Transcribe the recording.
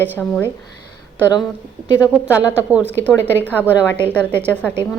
त्याच्यामुळे. तर तिथं खूप चालला होता फोर्स की थोडे तरी खा, बरं वाटेल, तर त्याच्यासाठी म्हणून.